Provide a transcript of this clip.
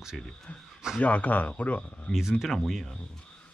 くせえで。いや、あかん。これは。水んてなもんや。